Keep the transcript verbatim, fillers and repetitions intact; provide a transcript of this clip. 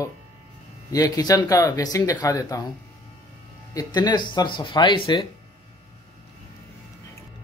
ये किचन का बेसिंग दिखा देता हूँ, इतने सर सफाई से।